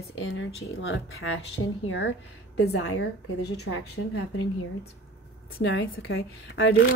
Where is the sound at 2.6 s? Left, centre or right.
Left.